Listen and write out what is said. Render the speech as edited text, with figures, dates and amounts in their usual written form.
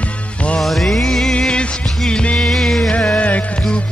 Forest হিলে এক।